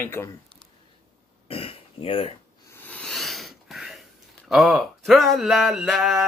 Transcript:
Them together. Oh, tra la la.